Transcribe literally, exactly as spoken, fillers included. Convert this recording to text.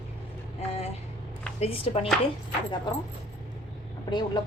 Register பண்ணிவிட்டு அதுக்கப்புறம் அப்படியே உள்ளே.